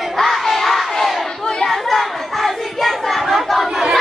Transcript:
Ae ae, yang sangat asik, yang sangat.